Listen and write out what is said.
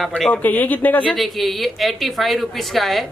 Okay, ये कितने का सर? ये देखिए, ये 85 रुपीज का है।